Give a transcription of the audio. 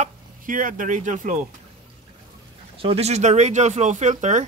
Here at the radial flow. So this is the radial flow filter.